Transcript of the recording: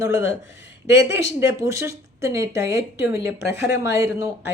എന്നുള്ളത് രതീഷിന്റെ പുരുഷത്വത്തിനേറ്റ ഏറ്റവും വലിയ പ്രഹരമായിരുന്നു.